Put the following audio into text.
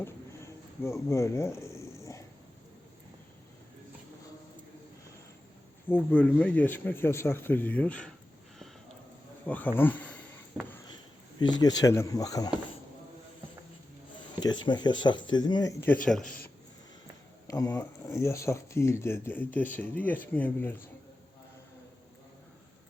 Böyle bu bölüme geçmek yasaktır diyor. Bakalım. Biz geçelim bakalım. Geçmek yasak dedi mi geçeriz. Ama yasak değil deseydi geçmeyebilirdim.